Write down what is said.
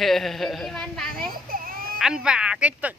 Ăn vạ cái.